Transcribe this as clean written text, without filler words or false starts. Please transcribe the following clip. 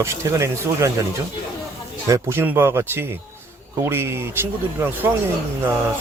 역시 퇴근에는 소주 한 잔이죠. 네, 보시는 바와 같이 우리 친구들이랑 수학여행이나.